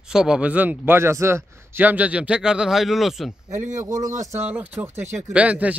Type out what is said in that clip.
Sobamızın bacası. Cihan amcacığım tekrardan hayırlı olsun. Eline koluna sağlık. Çok teşekkür ederim. Ben teşekkür.